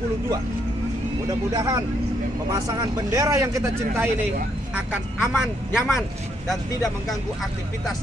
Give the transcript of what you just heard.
Mudah-mudahan pemasangan bendera yang kita cintai ini akan aman, nyaman, dan tidak mengganggu aktivitas.